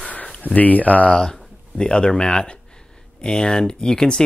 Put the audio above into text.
The other mat, and you can see